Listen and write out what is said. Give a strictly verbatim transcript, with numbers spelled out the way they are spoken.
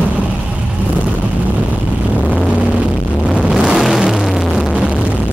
(no speech)